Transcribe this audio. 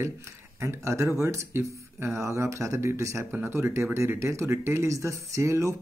And other words, if अगर आप चाहते हैं डिस्क्राइब करना तो retail, retail, तो retail is the sale of